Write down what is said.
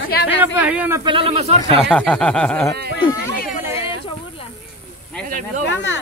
Venga, pues ayúdame a pelar la mazorca.